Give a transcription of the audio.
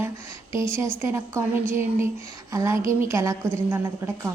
Taste చేస్తే నాకు comment చేయండి. అలాగే మీకు ఎలా కుదిరింది అన్నది కూడా.